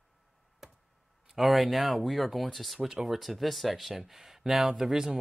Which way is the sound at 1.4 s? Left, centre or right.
Centre.